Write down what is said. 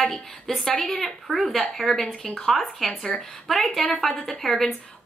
The study didn't prove that parabens can cause cancer, but identified that the parabens